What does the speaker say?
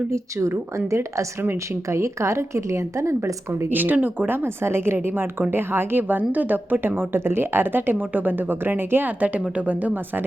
ಚೂರು, ಒಂದೆರಡು ಹಸಿರು ಮೆಣಸಿನ್ಕಾಯಿ ಖಾರಕ್ಕಿರಲಿ ಅಂತ ನಾನು ಬಳಸ್ಕೊಂಡಿದ್ದೀನಿ. ಇಷ್ಟನ್ನು ಕೂಡ ಮಸಾಲೆಗೆ ರೆಡಿ ಮಾಡಿಕೊಂಡೆ. ಹಾಗೆ ಒಂದು ದಪ್ಪ ಟೊಮೊಟೊದಲ್ಲಿ ಅರ್ಧ ಟೊಮೊಟೊ ಬಂದು ಒಗ್ಗರಣೆಗೆ, ಅರ್ಧ ಟೊಮೊಟೊ ಬಂದು ಮಸಾಲೆ.